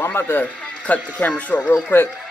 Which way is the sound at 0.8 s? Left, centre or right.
Centre.